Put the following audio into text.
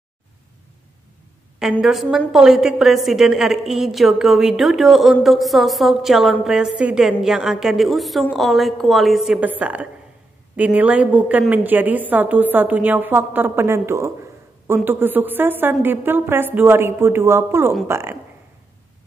Endorsement politik Presiden RI Joko Widodo untuk sosok calon presiden yang akan diusung oleh koalisi besar dinilai bukan menjadi satu-satunya faktor penentu untuk kesuksesan di Pilpres 2024.